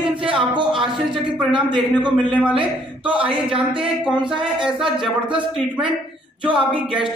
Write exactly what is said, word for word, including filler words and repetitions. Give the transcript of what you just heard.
से आपको आश्चर्यचकित परिणाम देखने को मिलने वाले। तो आइए जानते हैं कौन सा है ऐसा जबरदस्त ट्रीटमेंट जो आपकी गैस्ट्रिक।